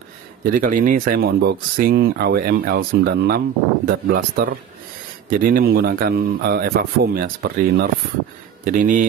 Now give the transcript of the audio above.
Jadi kali ini saya mau unboxing AWM L96 Dart Blaster. Jadi ini menggunakan EVA foam ya, seperti Nerf. Jadi ini